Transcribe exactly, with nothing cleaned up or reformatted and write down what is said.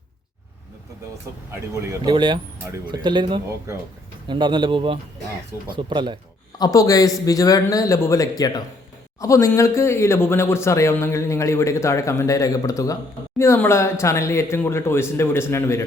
ഇന്നത്തെ ദിവസം അടിപൊളി കേട്ടോ. അടിപൊളിയാ. അടിപൊളി. സെറ്റല്ലായിരുന്നു? Okay okay. ഉണ്ടായിരുന്നല്ലേ ലബൂബ? ആ, സൂപ്പർ. സൂപ്പർ അല്ലേ? അപ്പോൾ ഗൈസ്, ബിജുവേട്ടന് ലബൂബ ലക്കി കേട്ടോ. അപ്പോൾ നിങ്ങൾക്ക് ഈ ലബൂബിനെ കുറിച്ച് അറിയാവുന്നെങ്കിൽ നിങ്ങൾ ഈ വീഡിയോക്ക് താഴെ കമൻറ്റായി രേഖപ്പെടുത്തുക. ഇനി നമ്മളെ ചാനലിൽ ഏറ്റവും കൂടുതൽ ടോയ്സിന്റെ വീഡിയോസിനാണ് വരിക.